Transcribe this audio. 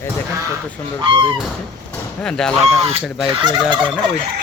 এই দেখেন কত সুন্দর বড়ই হয়েছে। হ্যাঁ, ডালাটা ওই সাইড বাইরে চলে যাওয়ার কারণে ওই।